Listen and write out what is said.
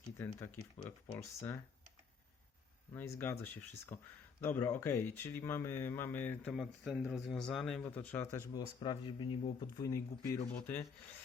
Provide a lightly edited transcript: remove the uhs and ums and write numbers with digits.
Ten taki jak w Polsce. No i zgadza się wszystko. Dobra, ok, czyli mamy temat ten rozwiązany, bo to trzeba też było sprawdzić, by nie było podwójnej głupiej roboty.